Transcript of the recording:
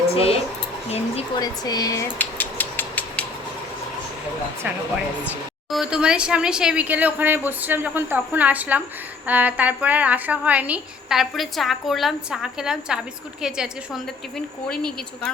গেঞ্জি পরেছে। চলো পরে আসছি। তো তোমাদের সামনে সেই বিকেলে ওখানে বসছিলাম যখন, তখন আসলাম, তারপরে আর আসা হয়নি। তারপরে চা করলাম, চা খেলাম, চা বিস্কুট খেয়েছি। আজকে সন্ধ্যের টিফিন করিনি কিছু, কারণ।